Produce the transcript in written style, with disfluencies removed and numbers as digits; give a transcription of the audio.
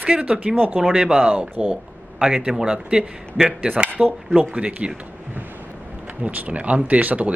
つける時もこのレバーをこう上げてもらって、ビュッて刺すとロックできると。もうちょっとね、安定したところで。